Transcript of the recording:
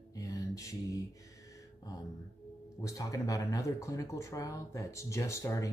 And she was talking about another clinical trial that's just starting.